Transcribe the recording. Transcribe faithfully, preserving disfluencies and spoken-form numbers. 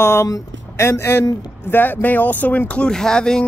Um, and, and that may also include having